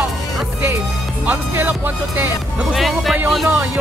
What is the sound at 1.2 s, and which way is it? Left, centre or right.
Speech, right.